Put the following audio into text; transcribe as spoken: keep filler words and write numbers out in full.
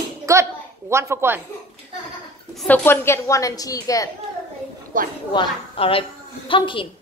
Good. One for Quân. So Quân get one and Chi get One. One. All right. Pumpkin.